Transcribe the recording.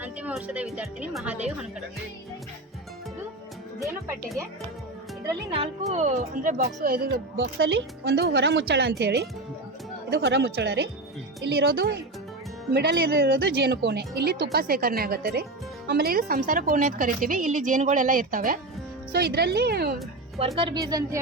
ಅಂತಿಮ ವರ್ಷದ ವಿದ್ಯಾರ್ಥಿನಿ ಮಹಾದೇವಿ ಹೊನಕಡೆ. ಇದು ಜೇನು ಪೆಟ್ಟಿಗೆ. ಇದರಲ್ಲಿ ನಾಲ್ಕು ಅಂದರೆ ಬಾಕ್ಸ್, ಇದು ಬಾಕ್ಸಲ್ಲಿ ಒಂದು ಹೊರ ಮುಚ್ಚಳ ಅಂತ ಹೇಳಿ, ಇದು ಹೊರ ಮುಚ್ಚಳ ರೀ. ಇಲ್ಲಿರೋದು ಮಿಡಲ್ ಇರೋದು ಜೇನು ಕೋಣೆ. ಇಲ್ಲಿ ತುಪ್ಪ ಸೇಕರಣೆ ಆಗುತ್ತೆ ರೀ. ಆಮೇಲೆ ಇದು ಸಂಸಾರ ಕೋಣೆ ಅಂತ ಕರಿತೀವಿ. ಇಲ್ಲಿ ಜೇನುಗಳೆಲ್ಲ ಇರ್ತವೆ. ಸೊ ಇದರಲ್ಲಿ ವರ್ಕರ್ ಬೀಸ್ ಅಂತ ಹೇಳಿ.